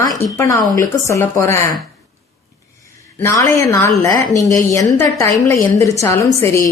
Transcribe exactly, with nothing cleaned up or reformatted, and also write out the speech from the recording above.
இப்ப நான் உங்களுக்கு சொல்ல போறேன். நாளைய நாள்ல நீங்க எந்த டைம்ல எந்திரிச்சாலும் சரி.